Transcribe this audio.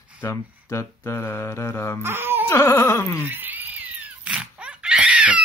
Dum, da, da, da, da, dum. Dum.